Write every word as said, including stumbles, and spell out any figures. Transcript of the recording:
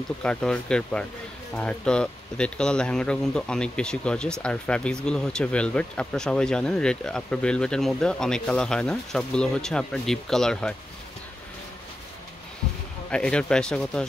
কিন্তু কাটওয়ার্কের পার। আর তো red colour লেহেঙ্গাটাও কিন্তু অনেক বেশি গর্জিয়াস। আর ফ্যাব্রিক্সগুলো হচ্ছে ভেলভেট, আপনারা সবাই জানেন রেড আপনার ভেলভেটের মধ্যে অনেক কালার হয় না, সবগুলো হচ্ছে আপনার ডিপ কালার হয়। আর এটার প্রাইসটা কত?